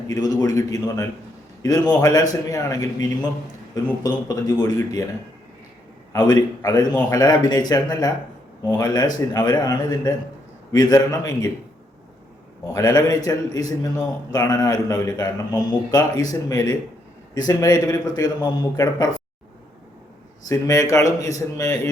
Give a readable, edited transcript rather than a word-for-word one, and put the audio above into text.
20 കോടി കിട്ടിയെന്ന് പറഞ്ഞാൽ ഇതൊരു മോഹൻലാൽ സിനിമയാണെങ്കിൽ മിനിമം ഒരു 30-35 കോടി കിട്ടിയേനെ അവർ. അതായത് മോഹൻലാൽ അഭിനയിച്ചാലെന്നല്ല, മോഹൻലാൽ അവരാണ് ഇതിന്റെ വിതരണം എങ്കിൽ മോഹൻലാൽ അഭിനയിച്ചാൽ ഈ സിനിമയൊന്നും കാണാൻ ആരും ഉണ്ടാവില്ല. കാരണം മമ്മൂക്ക ഈ സിനിമയിലെ ഏറ്റവും വലിയ പ്രത്യേകത മമ്മൂക്കയുടെ സിനിമയെക്കാളും ഈ